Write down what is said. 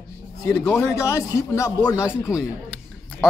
See the goal here, guys? Keeping that board nice and clean.